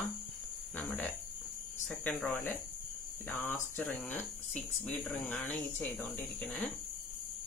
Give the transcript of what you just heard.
നമ്മുടെ second റോയില് last ring 6 Bede ring ആണ് ഈ ചെയ്തുകൊണ്ടിരിക്കണേ.